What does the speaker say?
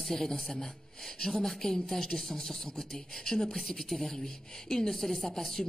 Serrée dans sa main. Je remarquai une tache de sang sur son côté. Je me précipitai vers lui. Il ne se laissa pas submerger.